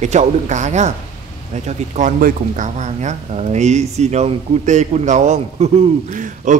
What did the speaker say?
Cái chậu đựng cá nhá. Đây, cho vịt con bơi cùng cá vàng nhá. Đấy, xin ông cute cun ngầu không?